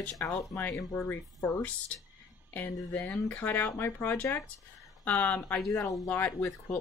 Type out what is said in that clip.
Out my embroidery first and then cut out my project. I do that a lot with quilt.